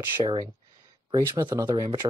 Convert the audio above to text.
Sharing. Graysmith and other amateur.